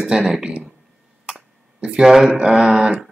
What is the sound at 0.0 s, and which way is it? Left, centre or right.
Speech, centre.